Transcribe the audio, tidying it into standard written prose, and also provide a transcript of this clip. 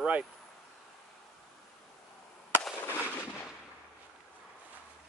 Right.